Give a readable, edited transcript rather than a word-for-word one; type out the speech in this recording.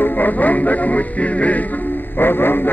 Porządek musi być, porządek.